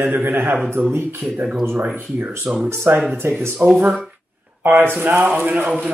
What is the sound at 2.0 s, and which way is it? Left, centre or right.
Speech, right.